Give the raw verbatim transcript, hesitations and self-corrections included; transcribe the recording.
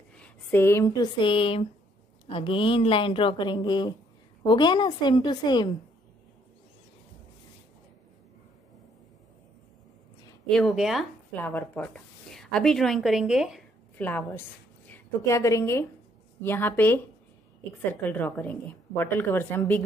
Same to same again line draw करेंगे। हो गया ना same to same. ये हो गया फ्लावर पॉट। अभी ड्राइंग करेंगे फ्लावर्स। तो क्या करेंगे, यहाँ पे एक सर्कल ड्रॉ करेंगे बॉटल कवर से। हम बिग।